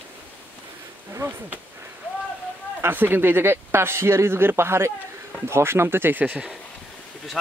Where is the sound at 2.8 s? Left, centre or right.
Right.